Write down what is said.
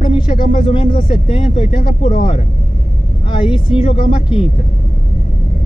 Pra mim chegar mais ou menos a 70, 80 por hora. Aí sim jogar uma quinta.